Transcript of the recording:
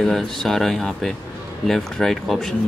सारा यहाँ पे लेफ़्ट राइट का ऑप्शन।